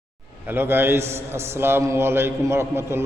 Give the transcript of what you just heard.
Hello guys, আসসালামু আলাইকুম রহমতুল্লাহ।